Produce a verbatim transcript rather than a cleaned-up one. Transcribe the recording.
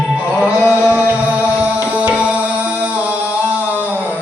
आ.